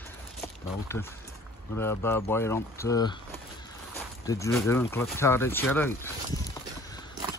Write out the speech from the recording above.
Bolted. With our barbed wire on to didgeridoo and collect its head out.